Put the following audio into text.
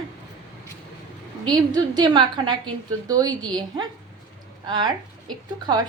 ডিম দুধ দিয়ে মাখানা কিন্তু দই দিয়ে, হ্যাঁ, আর একটু খাওয়ার।